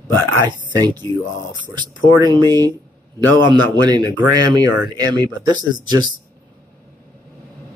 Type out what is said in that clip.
But I thank you all for supporting me. No, I'm not winning a Grammy or an Emmy, but this is just